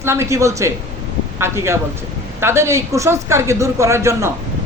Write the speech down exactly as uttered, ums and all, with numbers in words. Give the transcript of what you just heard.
ইসলামে কি বলছে? আকিকা বলছে। তাদের এই কুসংস্কারকে দূর করার জন্য।